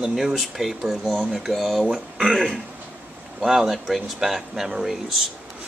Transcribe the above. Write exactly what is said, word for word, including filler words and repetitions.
The newspaper long ago. Wow, that brings back memories.